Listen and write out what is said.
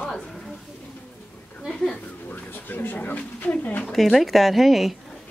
We're just finishing up. They like that, hey?